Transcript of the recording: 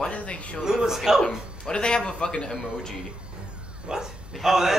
Why do they show the fucking Luma's help? Why do they have a fucking emoji? What? Oh,